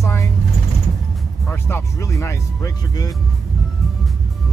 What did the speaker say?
Sign. Car stops really nice. Brakes are good.